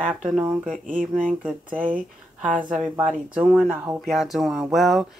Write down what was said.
Afternoon, good evening, good day. How's everybody doing? I hope y'all doing well.